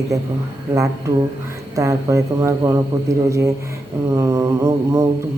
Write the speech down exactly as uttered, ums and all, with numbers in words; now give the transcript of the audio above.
দেখো লাড্ডু, তারপরে তোমার গণপতির ওই যে।